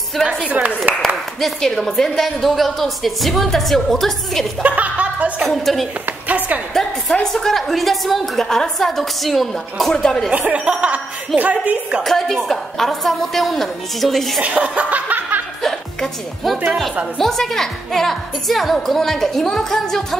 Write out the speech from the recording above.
素晴らしいことですよ。ですけれども、全体の動画を通して自分たちを落とし続けてきた。確かに。本当に。確かに。だって最初から売り出し文句がアラサー独身女、これダメです。もう変えていいっすか？変えていいっすか？アラサーモテ女の日常でいいですか？ガチで本当に申し訳ない。だからうちらのこのなんか芋の感じを楽